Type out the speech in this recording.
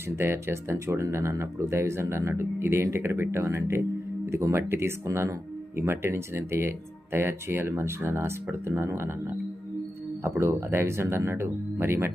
తయారు చేస్తాను చూడండి అని అన్నప్పుడు దైవజనుడు అన్నాడు, ఇదేంటి ఇక్కడ పెట్టావనంటే, ఇదిగో మట్టి తీసుకున్నాను, ఈ మట్టి నుంచి నేను తయారు చేయాలి మనిషిని అని ఆశపడుతున్నాను అని అన్నాడు. అప్పుడు ఆ దైవజనుడు అన్నాడు, మరి ఈ మట్టి